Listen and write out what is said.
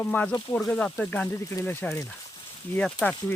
माझं पोरगं जातं गांधी तिकडीला शाळेला, इयत्ता आठवी.